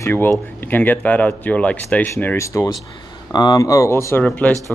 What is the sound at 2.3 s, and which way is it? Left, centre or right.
Speech, left.